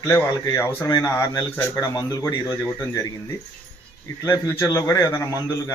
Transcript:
అట్లే వాళ్ళకి అవసరమైన 6 నెలలకు సరిపడా మందులు కూడా ఈరోజు ఇవ్వటం జరిగింది. ఇట్లే ఫ్యూచర్లో కూడా ఏదైనా మందులు.